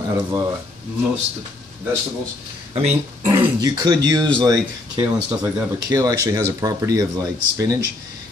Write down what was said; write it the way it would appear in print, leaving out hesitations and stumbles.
Out of most vegetables. I mean, you could use like kale and stuff like that, but kale actually has a property of like spinach.